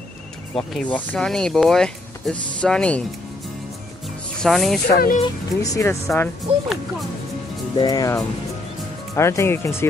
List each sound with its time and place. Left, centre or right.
0.6 s speech: centre
4.4 s speech: centre
4.8 s speech: left
5.2 s speech: centre
7.7 s speech: centre